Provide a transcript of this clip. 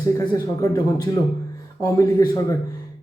শেখ হাসিনা সরকার যখন ছিল, আওয়ামী লীগের সরকার।